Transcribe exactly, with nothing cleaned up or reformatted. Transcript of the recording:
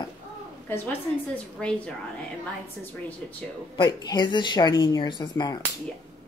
Because Weston says Razor on it, and mine says Razor too. But his is shiny and yours is matte. Yeah.